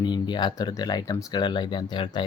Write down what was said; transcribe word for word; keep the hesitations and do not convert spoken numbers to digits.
India, ಆ ಥರದ್ದೆಲ್ಲ ಐಟಮ್ಸ್ಗಳೆಲ್ಲ ಇದೆ ಅಂತ ಹೇಳ್ತಾ.